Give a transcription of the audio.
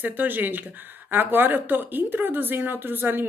Cetogênica. Agora eu tô introduzindo outros alimentos.